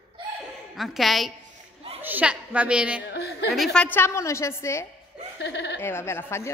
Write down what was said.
Ok. Va bene. Rifacciamo uno chassé. Vabbè, la Fadia.